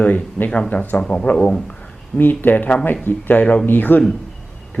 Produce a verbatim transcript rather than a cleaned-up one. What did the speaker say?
ยในคำสั่งสอนของพระองค์ มีแต่ทำให้จิตใจเราดีขึ้น